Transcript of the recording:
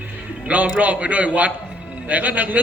ล้อมรอบไปด้วยวัด แต่ก็นั่งนึก